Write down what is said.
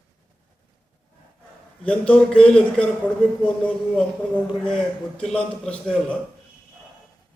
ಎಂಥವ್ರ ಕೈಯಲ್ಲಿ ಅಧಿಕಾರ ಕೊಡಬೇಕು ಅನ್ನೋದು ಹಂಪನಗೌಡರಿಗೆ ಗೊತ್ತಿಲ್ಲ ಅಂತ ಪ್ರಶ್ನೆ ಅಲ್ಲ.